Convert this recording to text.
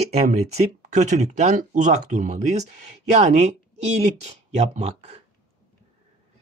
Emretip kötülükten uzak durmalıyız. Yani iyilik yapmak.